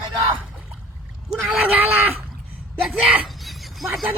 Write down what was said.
কোন আলা আলা দেখছে মাথা।